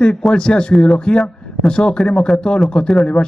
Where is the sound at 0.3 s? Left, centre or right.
Left.